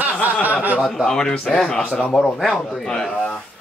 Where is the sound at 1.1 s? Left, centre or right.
Centre.